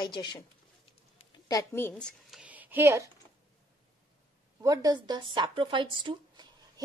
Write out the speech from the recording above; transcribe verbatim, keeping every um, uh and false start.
Digestion. That means here, what does the saprophytes do?